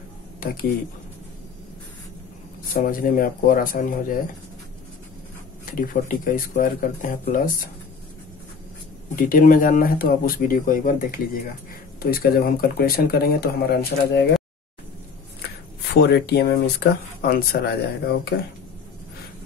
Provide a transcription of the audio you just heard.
ताकि समझने में आपको और आसानी हो जाए। 340 का स्क्वायर करते हैं प्लस, डिटेल में जानना है तो आप उस वीडियो को एक बार देख लीजिएगा। तो इसका जब हम कैलकुलेशन करेंगे तो हमारा आंसर आ जाएगा 480 mm, इसका आंसर आ जाएगा। ओके।